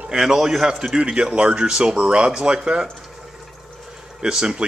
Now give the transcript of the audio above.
And all you have to do to get larger silver rods like that is simply